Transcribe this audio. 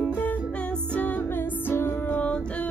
Mr. Mr. On the